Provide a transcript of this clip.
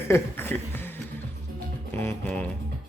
Угу.